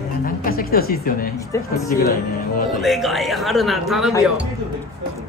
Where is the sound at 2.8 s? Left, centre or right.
Centre.